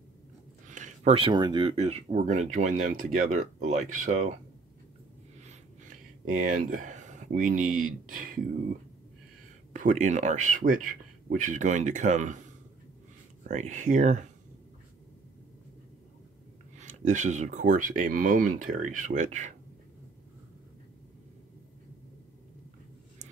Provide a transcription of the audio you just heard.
First thing we're going to do is we're going to join them together like so. And we need to put in our switch, which is going to come right here. This is, of course, a momentary switch.